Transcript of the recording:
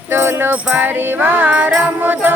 తులు పరివారముతో.